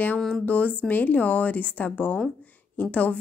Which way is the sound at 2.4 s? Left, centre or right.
Left.